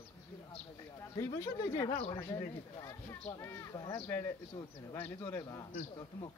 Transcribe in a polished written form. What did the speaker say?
Dei basho leje ba, wala shi leje. Baya bele iso tene ba, ni zore ba. Totumo.